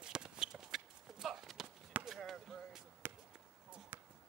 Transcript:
Good hands, Ray.